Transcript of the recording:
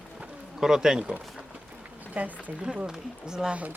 Коротенько. Щастя, любові, злагоди.